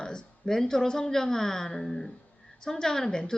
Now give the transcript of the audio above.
멘토로 성장하는 멘토.